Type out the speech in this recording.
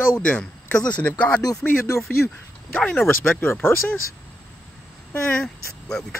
Them. Because listen, if God do it for me, he'll do it for you. God ain't no respecter of persons. Man, but we